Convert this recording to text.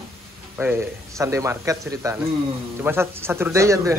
Weh, Sunday market ceritanya. Cuma Saturday ya tuh.